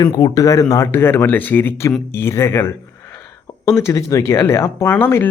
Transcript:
കൂട്ടുകാരും നാട്ടുകാരുമല്ലേ ശരിക്കും ഇരകൾ? ഒന്ന് ചിന്തിച്ച് നോക്കിയാൽ അല്ലേ? ആ പണമില്ല.